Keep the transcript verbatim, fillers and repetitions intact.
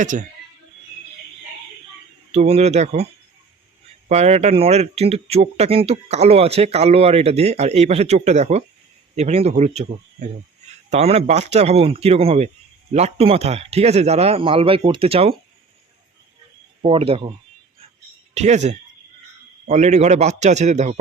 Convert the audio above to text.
আছে। তো বন্ধুরা দেখো, পায়রাটা নরের কিন্তু চোখটা কিন্তু কালো আছে, কালো আর এটা দিয়ে, আর এই পাশে চোখটা দেখো, এই পাশে কিন্তু হলুদ চোখ, এই দেখো। তার মানে বাচ্চা ভাবুন কীরকম হবে, লাট্টু মাথা, ঠিক আছে? যারা মালবাই করতে চাও, পর দেখো, ঠিক আছে? অলরেডি ঘরে বাচ্চা আছে, দেখো।